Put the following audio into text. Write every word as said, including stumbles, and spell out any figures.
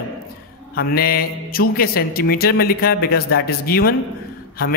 हमने चूंकि सेंटीमीटर में लिखा है because that is given, हमें।